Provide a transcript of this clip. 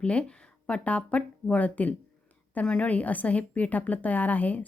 आपले पटापट वळतील. तर मंडळी, असं हे पीठ आपलं तयार आहे.